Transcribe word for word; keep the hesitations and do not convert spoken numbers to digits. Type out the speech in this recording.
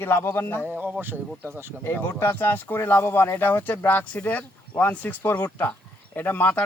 কি লাভবান না? হ্যাঁ, অবশ্যই ভুট্টা চাষ করে এই ভুট্টা চাষ করে লাভবান। এটা হচ্ছে ব্র্যাক সিডের one six four ভুট্টা। এটা মাথা।